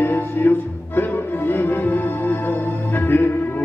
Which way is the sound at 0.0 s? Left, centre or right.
Left.